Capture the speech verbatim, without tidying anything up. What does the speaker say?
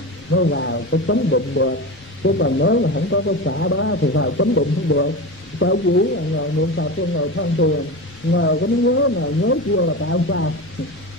Mới vào cái chánh định được. Chứ còn nếu mà không có cái xả đó thì vào chánh định không được. Sở dĩ là ngồi niệm Phật, ngồi than thiền, ngồi cái nó nhớ này nhớ kia là tại sao?